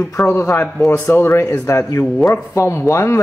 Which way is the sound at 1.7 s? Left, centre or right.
Left.